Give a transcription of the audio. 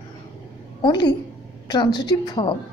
Only transitive verb.